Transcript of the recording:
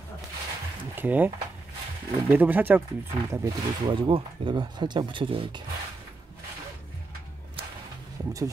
이렇게 매듭을 살짝 줍니다. 매듭을 줘가지고 여기다가 살짝 묻혀줘요. 이렇게 묻혀주시고.